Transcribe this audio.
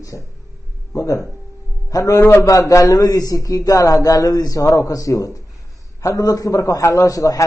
Ma garan. Hadhow nin walbaa gaalnimadiisii, kii gaal aha gaalnimadiisii hore kasii wata. Hadhow dadkii marka waxaa loo sheega waxaa.